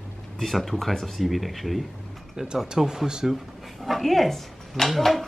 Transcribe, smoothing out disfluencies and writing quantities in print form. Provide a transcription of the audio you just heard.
These are two kinds of seaweed actually. That's our tofu soup. Yes. Yeah.